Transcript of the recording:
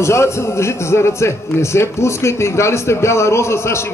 Продължавате се да държите за ръце. Не се пускайте, играли сте Бяла роза, сега ще.